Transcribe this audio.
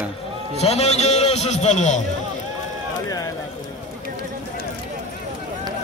Somonga yurasiz polvon.